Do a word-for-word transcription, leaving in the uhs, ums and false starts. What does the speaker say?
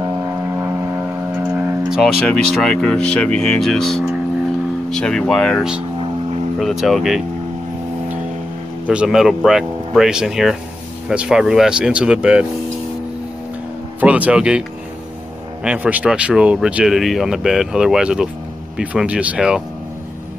It's all Chevy Striker, Chevy hinges, Chevy wires for the tailgate. There's a metal brace in here that's fiberglass into the bed for the tailgate and for structural rigidity on the bed. Otherwise it'll be flimsy as hell.